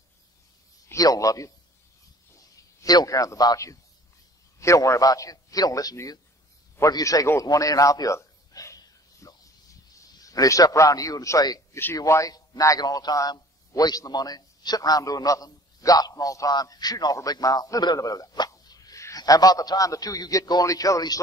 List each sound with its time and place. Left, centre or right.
0.9 s a man's voice: left
2.3 s a sound: left
3.5 s a man's voice: left
8.7 s a sound: left
12.1 s a man's voice: left
18.6 s plop: left
19.1 s a man's voice: left